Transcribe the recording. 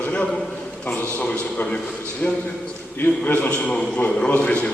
Розряду, там застосовуються певні коефіцієнти і визначено в розрізі.